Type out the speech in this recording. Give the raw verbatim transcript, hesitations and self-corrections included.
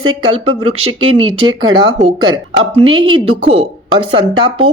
से कल्प वृक्ष के नीचे खड़ा होकर अपने ही दुखों और संतापों।